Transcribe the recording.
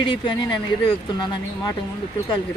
TDP అని నేను ఎర్రవెక్కుతున్నానని మాట ముందు పిల్లకాయలకి.